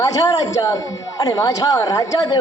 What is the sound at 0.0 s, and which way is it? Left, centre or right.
Speech, left.